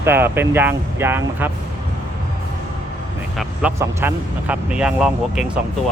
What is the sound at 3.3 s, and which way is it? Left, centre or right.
Speech, centre.